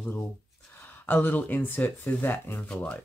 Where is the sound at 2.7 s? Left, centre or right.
Left.